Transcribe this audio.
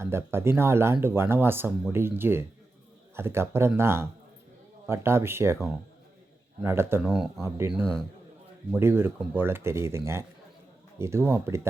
அந்த 14 ஆண்டு வனவாசம் முடிஞ்சு அதுக்கப்புறம்தான் பட்டாபிஷேகம் நடத்தணும் அப்படின்னு முடிவு இருக்கும் போல் தெரியுதுங்க. இதுவும் அப்படித்தான்.